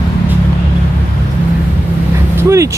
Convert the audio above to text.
Que bonitinho.